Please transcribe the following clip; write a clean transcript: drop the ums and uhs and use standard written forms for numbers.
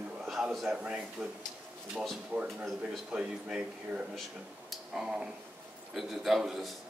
How does that rank with the most important or the biggest play you've made here at Michigan? That was just.